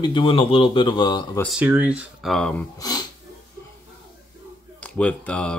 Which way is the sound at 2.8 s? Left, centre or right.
Centre.